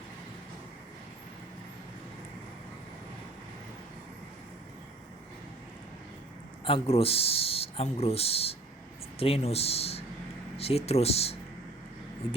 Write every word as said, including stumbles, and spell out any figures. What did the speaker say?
Agros, Amgros, Trinus, Citrus.